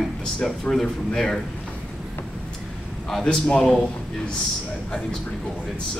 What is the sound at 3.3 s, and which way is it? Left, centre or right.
Speech, centre.